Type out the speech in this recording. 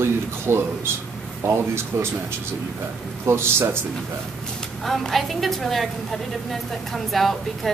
To close all these close matches that you've had, close sets that you've had? I think it's really our competitiveness that comes out because.